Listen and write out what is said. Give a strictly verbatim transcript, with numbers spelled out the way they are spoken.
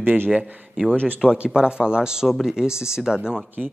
B G E e hoje eu estou aqui para falar sobre esse cidadão aqui.